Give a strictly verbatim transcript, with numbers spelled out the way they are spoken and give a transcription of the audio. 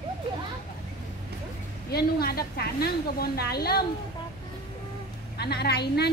Ya nu ngadap canang ke bon dalem. Anak rainan.